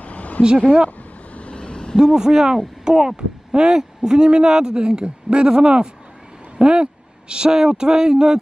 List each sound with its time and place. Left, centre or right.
0.0 s a sound: left
0.8 s vehicle: left
2.0 s speech: centre